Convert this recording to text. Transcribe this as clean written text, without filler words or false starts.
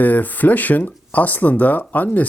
Flash'ın aslında annesi.